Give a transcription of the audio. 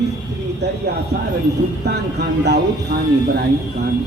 Mistry, Dariya, Sarang, Sultan Khan, Daud Khan, Ibrahim Khan.